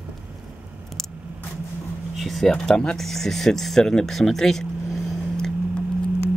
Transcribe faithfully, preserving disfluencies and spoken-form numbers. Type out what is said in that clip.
Часы автомат, если с этой стороны посмотреть.